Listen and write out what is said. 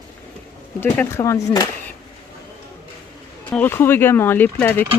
2,99. On retrouve également les plats avec